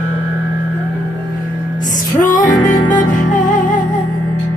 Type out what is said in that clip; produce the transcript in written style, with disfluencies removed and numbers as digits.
Strong in my path.